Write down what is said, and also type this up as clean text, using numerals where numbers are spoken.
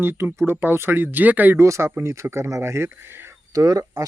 इथून पुढं पावसाळी जे काही डोस आपण इथं करणार आहेत तर.